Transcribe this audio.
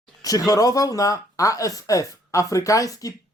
Czy chorował na ASF, afrykański